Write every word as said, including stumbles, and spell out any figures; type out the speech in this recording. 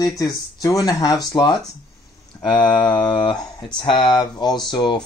It is two and a half slot. Uh, it's have also.